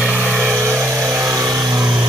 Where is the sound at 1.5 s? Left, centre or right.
Right.